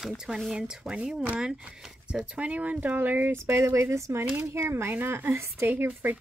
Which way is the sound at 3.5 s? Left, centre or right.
Right.